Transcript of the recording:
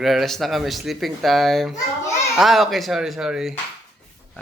Rest na kami. Sleeping time. Ah, okay. Sorry, sorry.